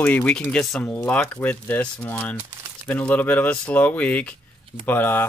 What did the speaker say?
Hopefully we can get some luck with this one. It's been a little bit of a slow week, but